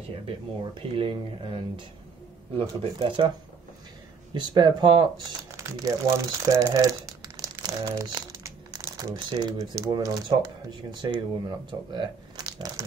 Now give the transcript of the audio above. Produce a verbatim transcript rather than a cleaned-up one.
Make it a bit more appealing and look a bit better. Your spare parts, you get one spare head, as we'll see with the woman on top. As you can see, the woman up top there, that's